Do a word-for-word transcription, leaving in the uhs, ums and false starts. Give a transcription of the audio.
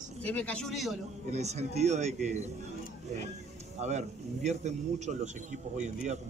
Se me cayó un ídolo. En el sentido de que, eh, a ver, invierten mucho los equipos hoy en día. Como